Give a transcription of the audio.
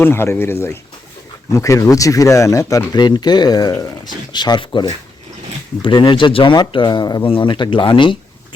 হারে বেড়ে যায়, মুখের রুচি ফিরে আনে, তার ব্রেনকে শার্প করে, ব্রেনের যে জমাট এবং অনেকটা গ্লানি।